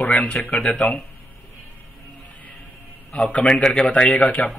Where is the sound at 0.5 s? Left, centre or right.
Left.